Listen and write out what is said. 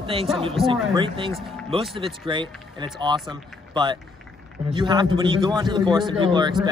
Things, some people say great things. Most of it's great and it's awesome, but you have to, when you go onto the course and people are expecting